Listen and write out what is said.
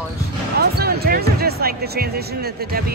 Also, in terms of just like the transition that the